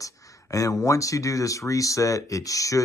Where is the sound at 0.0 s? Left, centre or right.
Left.